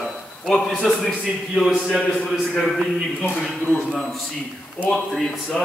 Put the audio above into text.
Отрицается всі діло, всяке словеса гордині, гнов, кажіть дружно всі. Отрицается.